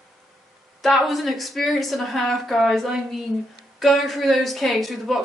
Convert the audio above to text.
That was an experience and a half, guys. I mean, going through those caves, through the box.